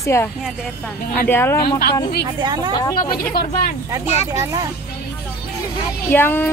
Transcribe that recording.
Ya. Ini Ade Etan. Ade Ala makan. Ade Ala. Aku nggak mau jadi korban. Tadi Ade Ala. Yang